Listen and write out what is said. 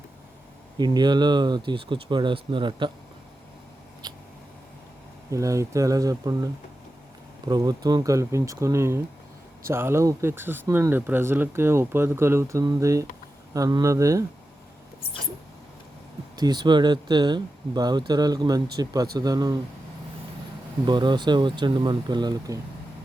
ఇండియాలో తీసుకొచ్చి పడేస్తున్నారట. ఇలా అయితే ఎలా చెప్పండి? ప్రభుత్వం కల్పించుకొని చాలా ఉపేక్షిస్తుందండి. ప్రజలకి ఉపాధి కలుగుతుంది అన్నది తీసి పడేస్తే భావితరాలకు మంచి పచ్చదనం, భరోసా ఇవ్వచ్చండి మన పిల్లలకి.